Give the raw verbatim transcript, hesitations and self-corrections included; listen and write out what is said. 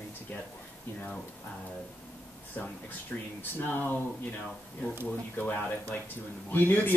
To get, you know, uh, some extreme snow, you know, Yeah. will, will you go out at like two in the morning? He knew the